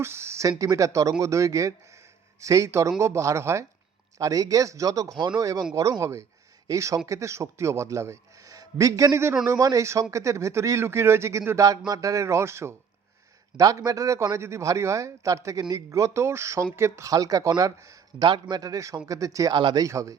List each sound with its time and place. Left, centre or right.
0.0 s speech: right
0.6 s a man's voice: right
4.2 s a man's voice: right
13.6 s a man's voice: right
17.1 s a man's voice: right
18.3 s a man's voice: right
19.5 s speech: right
19.8 s a man's voice: right